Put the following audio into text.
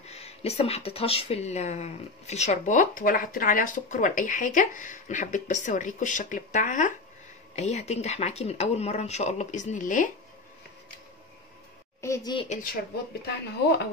لسه ما حطيتهاش في الشربات ولا حطينا عليها سكر ولا اي حاجة. أنا حبيت بس اوريكم الشكل بتاعها اهي، هتنجح معاكي من أول مرة ان شاء الله بإذن الله. ادي الشربات بتاعنا اهو.